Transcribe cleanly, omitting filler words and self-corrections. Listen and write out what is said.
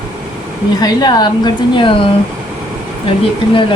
Ni hailam katanya. Adik kena.